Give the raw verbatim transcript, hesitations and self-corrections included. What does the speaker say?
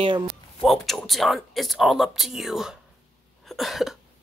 Well, Jolteon, it's all up to you.